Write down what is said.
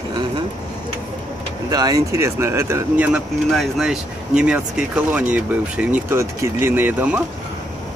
Ага. Да, интересно. Это мне напоминает, знаешь, немецкие колонии бывшие. У них тоже такие длинные дома.